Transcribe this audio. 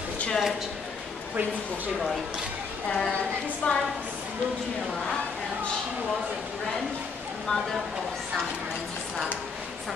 The church, Prince Bořivoj. His wife was Ludmila, and she was a grandmother of Saint Wenceslas.